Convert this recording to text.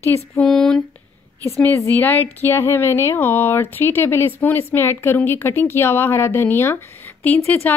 Teaspoon इसमें ज़ीरा add किया है मैंने और 3 टेबल स्पून इसमें ऐड करूँगी कटिंग किया हुआ हरा धनिया। 3 से 4।